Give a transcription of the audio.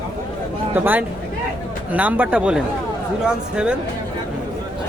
তো ভাই, নাম্বারটা বলেন। 017।